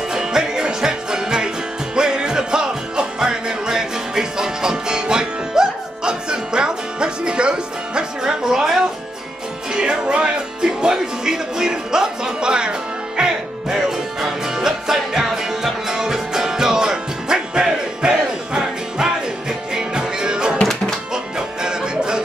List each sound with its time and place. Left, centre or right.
0.1 s music: centre
9.7 s music: right